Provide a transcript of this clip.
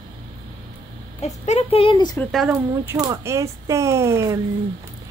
Espero que hayan disfrutado mucho este.